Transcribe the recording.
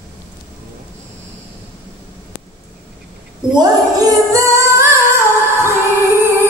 وإذا قيل.